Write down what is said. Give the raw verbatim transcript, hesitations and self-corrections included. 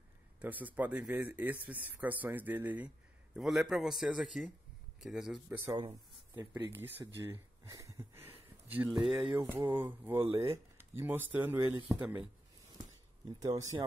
Então vocês podem ver as especificações dele aí. Eu vou ler pra vocês aqui, que às vezes o pessoal não tem preguiça de, de ler, aí eu vou, vou ler e mostrando ele aqui também. Então assim, ó.